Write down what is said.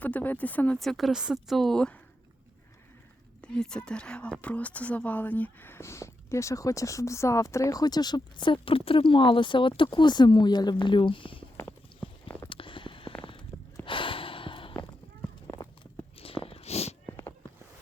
Подивитися на цю красоту. Дивіться, дерева просто завалені. Я ще хочу, щоб завтра, я хочу, щоб це протрималося. От таку зиму я люблю.